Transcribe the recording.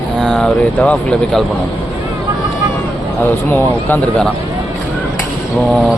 அவர் தவாஃபில் போய் கால் பண்ணுவோம். அவர் சும்மா உட்காந்துருக்காராம்.